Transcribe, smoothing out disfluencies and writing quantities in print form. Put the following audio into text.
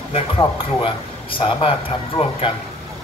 และครอบครัวสามารถทำร่วมกัน